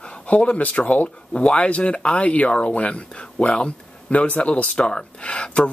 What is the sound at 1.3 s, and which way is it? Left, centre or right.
Speech, left.